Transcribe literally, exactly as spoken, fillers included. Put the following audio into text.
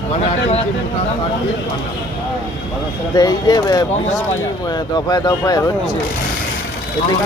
মানে আট ইঞ্চি মোটা কাঠ দিয়ে বানানো। তো এই যে আহ, বৃষ্টি আহ, দফায় দফায় হচ্ছে, এতে কি?